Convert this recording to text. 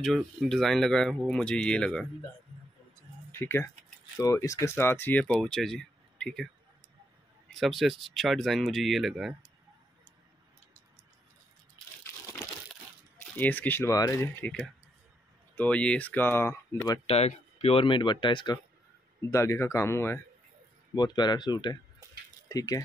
जो डिज़ाइन लगा है वो मुझे ये लगा, ठीक है। तो इसके साथ ये पाउच है जी, ठीक है। सबसे अच्छा डिज़ाइन मुझे ये लगा है। ये इसकी शलवार है जी, ठीक है। तो ये इसका दुपट्टा है, प्योर में दुपट्टा है, इसका धागे का काम हुआ है, बहुत प्यारा सूट है, ठीक है।